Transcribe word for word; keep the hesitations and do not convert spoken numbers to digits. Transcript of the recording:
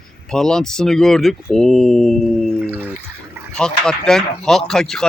Parlantısını gördük. Oo. Hakikaten hak hakikaten.